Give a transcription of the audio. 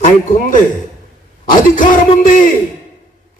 ఆయనకుంది అధికారం ఉంది.